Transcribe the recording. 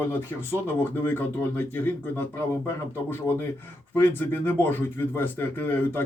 Над Херсоном, вогневий контроль над Тягинкою, над правим берегом, тому що вони, в принципі, не можуть відвести артилерію так.